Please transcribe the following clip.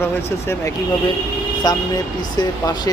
হয়েছে সেম একইভাবে সামনে, পিছে, পাশে।